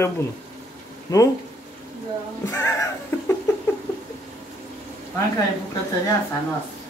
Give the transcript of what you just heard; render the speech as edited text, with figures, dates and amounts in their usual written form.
Bună. Nu? Da. Anca e bucătăreasa noastră.